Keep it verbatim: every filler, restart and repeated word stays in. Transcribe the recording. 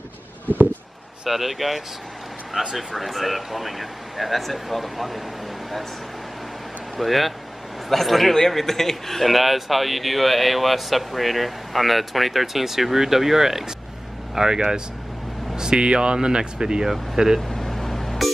Is that it, guys? That's it for the That's it. plumbing, yeah. Yeah, that's it for all the plumbing. I mean, that's. But yeah. That's literally everything. And that is how you do a A O S separator on the twenty thirteen Subaru W R X. All right, guys. See y'all in the next video. Hit it.